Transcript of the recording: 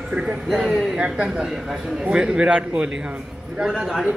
Cricket captain था। विराट कोहली, हाँ।